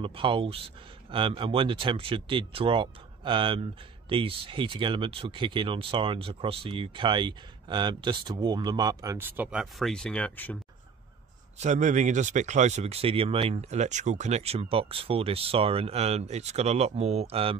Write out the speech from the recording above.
The poles, and when the temperature did drop, these heating elements will kick in on sirens across the UK, just to warm them up and stop that freezing action. So moving in just a bit closer, we can see the main electrical connection box for this siren, and it's got a lot more